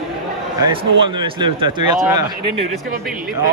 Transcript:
Jag är snål nu i slutet, du vet hur det är. Men det är nu det ska vara billigt. Ja.